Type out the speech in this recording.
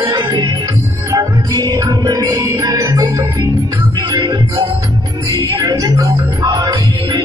प्रभु जी हमरी है।